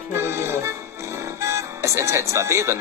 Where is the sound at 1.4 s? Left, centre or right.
Right.